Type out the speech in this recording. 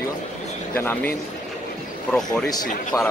Για να μην προχωρήσει.